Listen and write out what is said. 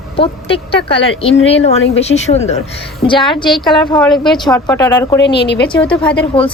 প্রত্যেকটা colour in real অনেক বেশি সুন্দর। যার যেই কালার ভালো লাগবে ঝটপট অর্ডার করে নিয়ে নিবে। যেহেতু ভাইদের হোলসেল।